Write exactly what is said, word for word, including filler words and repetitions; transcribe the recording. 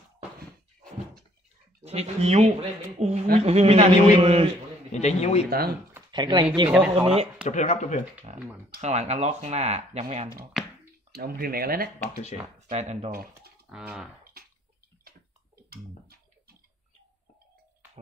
เช็คฮิวอุ้ยไม่น่านิ้วอีก ยังจะหิ้วอีก ตัง แข็งแกร่งจริงๆคนนี้ จบ turn ครับจบ turn ข้างหลัง unlock ข้างหน้ายังไม่ unlock เอามาถึงไหนกันแล้วเนี่ย ล็อกเฉย Stand and draw อ่า อืม